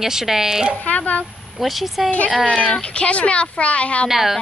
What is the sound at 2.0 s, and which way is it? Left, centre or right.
A woman's voice, left.